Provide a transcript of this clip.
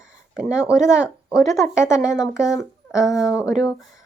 പിന്നെ ഒരു തട്ടേ തന്നെ നമുക്ക് ഒരു.